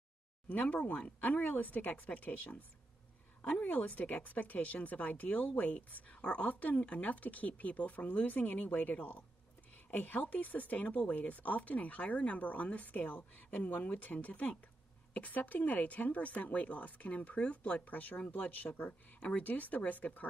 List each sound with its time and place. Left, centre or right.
0.5 s speech: left
3.8 s speech: left
6.0 s speech: left